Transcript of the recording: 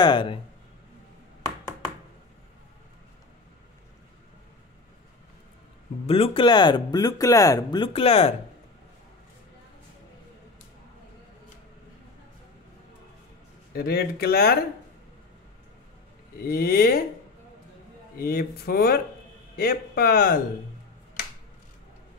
Blue color, blue color, blue color. Red color. A for apple.